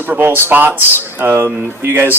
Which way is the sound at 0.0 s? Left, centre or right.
Right.